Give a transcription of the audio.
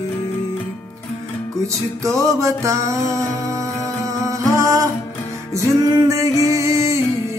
कुछ तो बता जिंदगी।